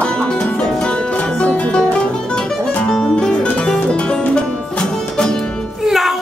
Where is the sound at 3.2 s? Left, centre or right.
Centre.